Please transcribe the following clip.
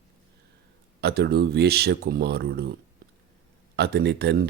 అతడు వేశ్యకుమారుడు. అతని తండ్రి.